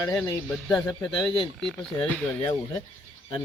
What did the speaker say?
છે ને એ બધા સફેદ આવી જાય ને તે પછી હરિદ્વાર જવું છે. અને